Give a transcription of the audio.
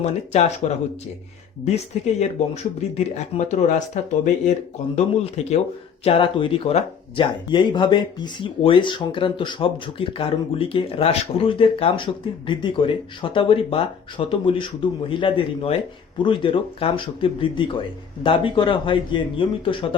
বর্তমানে চাষ করা হচ্ছে। বীজ থেকে এর বংশবৃদ্ধির একমাত্র রাস্তা, তবে এর কন্দমূল থেকেও চারা তৈরি করা যায়। এইভাবে পিসিওএস সংক্রান্ত সব ঝুঁকির কারণগুলিকে হ্রাস করে। পুরুষদের কাম শক্তি বৃদ্ধি করে। শতাবরী বা শতমূলী শুধু মহিলাদেরই নয়, পুরুষদেরও কাম শক্তি বৃদ্ধি করে। দাবি করা হয় যে নিয়মিত।